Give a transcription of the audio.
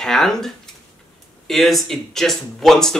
Hand is it just wants to